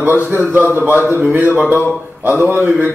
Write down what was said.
పరిష్కరించాల్సిన బాధ్యత మీ మీద పడటం, అందువల్ల మీ